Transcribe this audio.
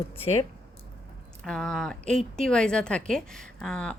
হচ্ছে 80 ভাইজা থাকে।